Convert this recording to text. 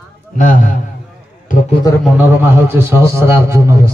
ନା, ପ୍ରକୃତରେ ମନୋରମା ହେଉଛି ସହସ୍ରାର୍ଜୁନର।